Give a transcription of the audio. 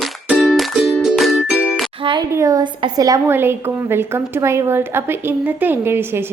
Hi dears, അസ്സലാമു അലൈക്കും. Welcome to my world. അപ്പോൾ ഇന്നത്തെ എന്റെ വിശേഷം.